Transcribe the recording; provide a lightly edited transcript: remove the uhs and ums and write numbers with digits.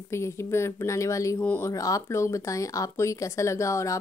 पे यही बनाने वाली हूँ। और आप लोग बताएं आपको ये कैसा लगा और आप।